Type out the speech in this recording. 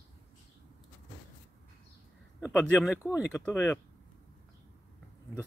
Подземные корни, которые